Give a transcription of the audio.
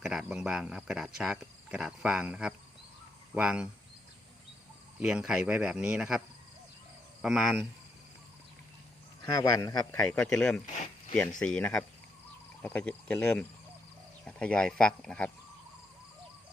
กระดาษบางๆนะครับ กระดาษชาร์กกระดาษฟางนะครับ วาง เรียงไข่ไว้แบบนี้นะครับ ประมาณ 5 วันนะครับ ไข่ก็จะเริ่มเปลี่ยนสีนะครับ แล้วก็จะเริ่ม ทยอยฟักนะครับ